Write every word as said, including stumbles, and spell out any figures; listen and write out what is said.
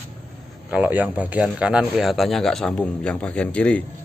Kalau yang bagian kanan kelihatannya nggak sambung, yang bagian kiri.